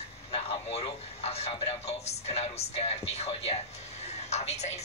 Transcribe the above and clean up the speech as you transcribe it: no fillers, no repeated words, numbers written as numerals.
Na Amuru a Chabarovsk na ruském východě. A více.